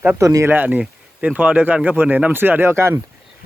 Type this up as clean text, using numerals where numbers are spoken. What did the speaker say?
กับตัวนี้แหละนี่ เป็นพ่อเดียวกันกับเพิ่นเนี่ยน้ำเสื้อเดียวกัน